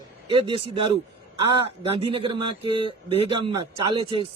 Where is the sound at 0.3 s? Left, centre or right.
Centre.